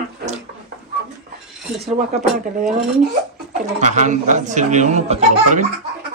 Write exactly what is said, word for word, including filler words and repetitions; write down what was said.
Le sirvo acá para que le den a los niños. Que le- Ajá, sirve uno para que lo prueben.